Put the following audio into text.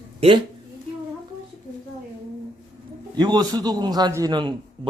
예? 2개월에 한 번씩 공사해요. 이거 수도공사지는.